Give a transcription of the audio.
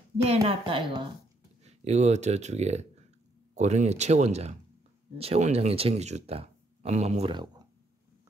내놨다 이거. 이거 저쪽에 고령의 최 원장. 최 원장이 챙겨줬다. 엄마 물하고.